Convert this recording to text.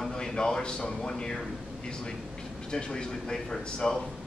$1 million, so in 1 year, we potentially easily pay for itself.